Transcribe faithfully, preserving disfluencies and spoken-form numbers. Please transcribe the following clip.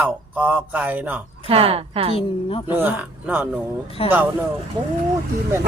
กอไก่เนาะ ค่ะค่ะ กินเนาะ เนื้อเนาะหนู ค่ะ เก้าหนึ่งโอ้จีแม่น